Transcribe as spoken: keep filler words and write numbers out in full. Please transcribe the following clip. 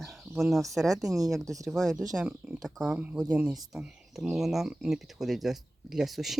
Вона всередині, як дозріває, дуже така водяниста. Тому вона не підходить для сушіння.